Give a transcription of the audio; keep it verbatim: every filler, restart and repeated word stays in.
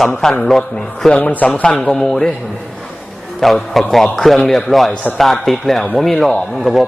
สำคัญรถนี่เครื่องมันสำคัญกว่าหมู่เด้ เจ้าประกอบเครื่องเรียบร้อยสตาร์ทติดแล้วบ่มีล้อมันก็บ่